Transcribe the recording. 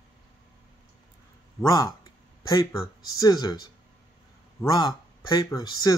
Rock, paper, scissors. Rock, paper, scissors.